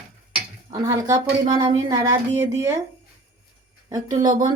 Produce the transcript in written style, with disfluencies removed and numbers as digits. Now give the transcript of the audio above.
হালকা পরিমাণ আমি নাড়া দিয়ে দিয়ে একটু লবণ।